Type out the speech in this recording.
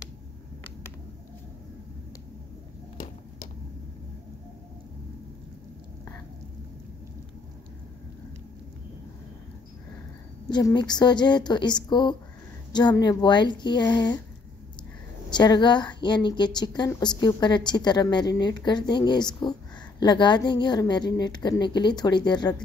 जब मिक्स हो जाए तो इसको जो हमने बॉईल किया है चरगा यानी कि चिकन, उसके ऊपर अच्छी तरह मैरिनेट कर देंगे, इसको लगा देंगे और मैरिनेट करने के लिए थोड़ी देर रख।